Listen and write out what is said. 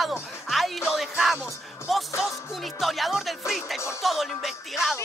Ahí lo dejamos. Vos sos un historiador del freestyle por todo lo investigado.